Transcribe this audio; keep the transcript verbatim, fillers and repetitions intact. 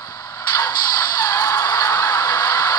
(no speech)